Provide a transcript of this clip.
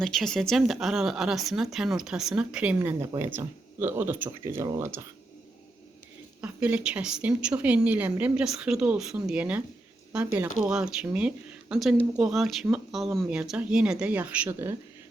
Kəsəcəm də arasına, tən ortasına kremlə də qoyacağam. O da çox gözəl olacaq. Bax, belə kəsdim. Çox enli eləmirəm. Biraz xırda olsun deyənə. Bax, belə qoğal kimi. Ancaq indi bu qoğal kimi alınmayacaq. Yenə də yaxşıdır.